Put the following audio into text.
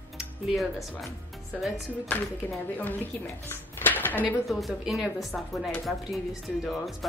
Leo, this one. So that's super cute. They can have their own licky mats. I never thought of any of the stuff when I had my previous two dogs, but